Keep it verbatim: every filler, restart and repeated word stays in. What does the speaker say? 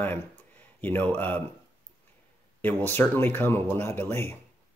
You know, um, it will certainly come and will not delay.